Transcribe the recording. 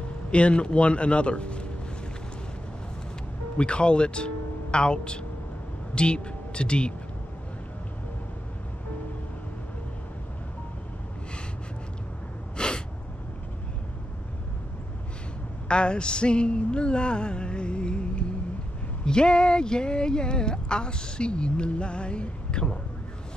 In one another. We call it out deep to deep. I seen the light. Yeah, yeah, yeah. I seen the light. Come on.